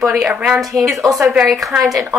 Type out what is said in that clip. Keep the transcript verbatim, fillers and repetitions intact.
Around him. He's also very kind and